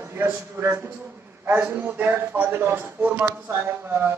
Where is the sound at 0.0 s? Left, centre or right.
Right.